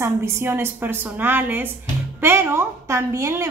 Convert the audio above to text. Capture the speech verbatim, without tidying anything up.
Ambiciones personales, pero también le